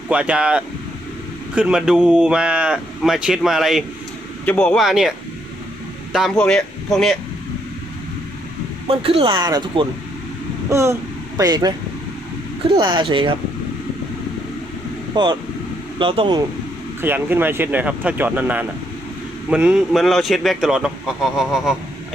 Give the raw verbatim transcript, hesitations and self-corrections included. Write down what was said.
กว่าจะ ขึ้นมาดูมามาเช็ดมาอะไร จะบอกว่าเนี่ย ตามพวกเนี้ย พวกเนี้ย มันขึ้นลานะทุกคน เออเปลกนะ ขึ้นลาเฉยครับ ก็ เราต้องขยันขึ้นมาเช็ดหน่อยครับ ถ้าจอดนานๆอ่ะ เหมือนเหมือนเราเช็ดแว็กตลอดเนาะ